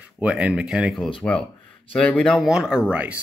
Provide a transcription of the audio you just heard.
And mechanical as well. So we don't want a race.